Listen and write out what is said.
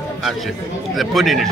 Actually, the pudding is